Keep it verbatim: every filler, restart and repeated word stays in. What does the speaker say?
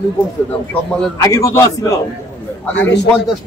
কমছে দাম সব মালের। আগে কত আছিল? আগে পঞ্চাশ।